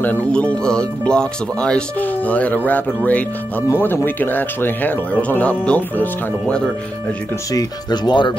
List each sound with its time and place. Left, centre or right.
0.0 s speech: centre
3.6 s speech: left; by 6.7 s centre
7.5 s speech: left